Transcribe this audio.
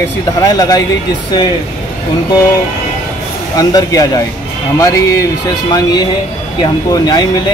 ऐसी धाराएं लगाई गई जिससे उनको अंदर किया जाए। हमारी विशेष मांग ये है कि हमको न्याय मिले।